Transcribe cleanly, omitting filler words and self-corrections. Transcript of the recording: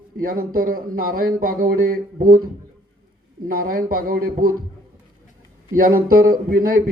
यानंतर नारायण बागवडे बुध, नारायण बागवडे बुध. यानंतर विनय.